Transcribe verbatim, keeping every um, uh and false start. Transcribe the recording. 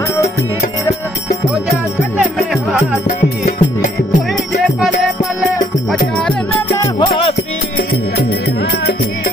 تنهنجا ڪن ۾ هئاسين، تنهنجي پلي پل پچارن ۾ هئاسين.